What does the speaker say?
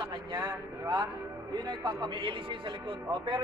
Sa kanya, di ba? Yun ang May ilis yun sa likod. Oh, pero